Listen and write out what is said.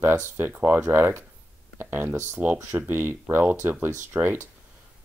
Best fit quadratic, and the slope should be relatively straight.